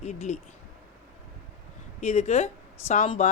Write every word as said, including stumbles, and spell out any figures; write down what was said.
இட்லி. இதுக்கு சாம்பார்.